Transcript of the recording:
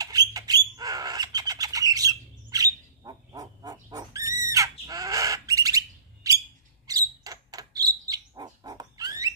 (no speech)